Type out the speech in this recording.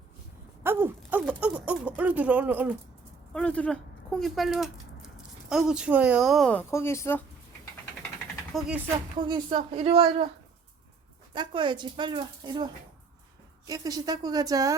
아구, 아구, 아구, 아구, 얼른 들어, 얼른, 얼른, 얼른 들어. 콩이 빨리 와. 아이고, 추워요. 거기 있어. 거기 있어, 거기 있어. 이리 와, 이리 와. 닦아야지. 빨리 와, 이리 와. 깨끗이 닦고 가자.